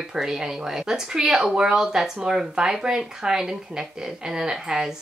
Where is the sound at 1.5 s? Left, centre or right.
Centre.